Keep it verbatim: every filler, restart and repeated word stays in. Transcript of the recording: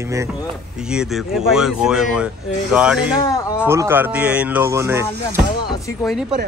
में ये देखो, ओए होए होए, गाड़ी फुल कर दी है इन लोगों ने। ਅਸੀਂ ਕੋਈ ਨਹੀਂ ਭਰਿਆ।